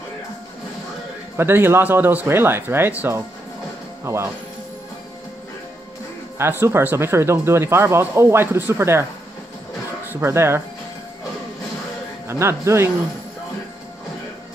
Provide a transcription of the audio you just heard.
But then he lost all those gray lives, right? So, oh well. I have super, so make sure you don't do any fireballs. Oh, I could do super there. Super there. I'm not doing...